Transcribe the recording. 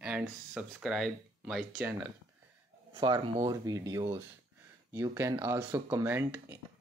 and subscribe my channel for more videos. You can also comment.